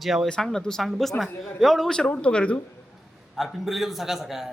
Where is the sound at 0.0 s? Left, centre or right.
Centre.